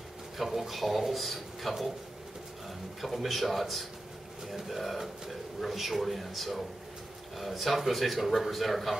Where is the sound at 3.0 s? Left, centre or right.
Centre.